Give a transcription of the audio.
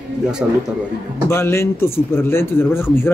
Ya salió tardadillo. Va lento, súper lento y de reversa como dijera.